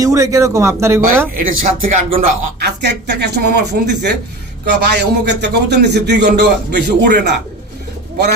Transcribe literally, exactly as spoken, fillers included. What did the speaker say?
উড়ে কিরকম আপনার এগুলা? ভাই, এটা সাত থেকে আট ঘন্টা। আজকে একটা কাস্টমার আমার ফোন দিছে, কয় ভাই অমুকের থেকে কবুতর নিছে দুই ঘন্টা বেশি উড়ে না। পরে।